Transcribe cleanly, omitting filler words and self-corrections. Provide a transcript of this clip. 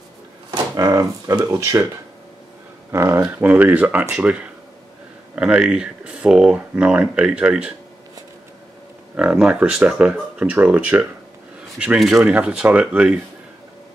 A little chip, one of these actually, an A4988 microstepper controller chip, which means you only have to tell it the